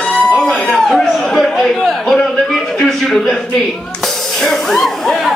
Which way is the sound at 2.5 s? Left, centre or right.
Centre.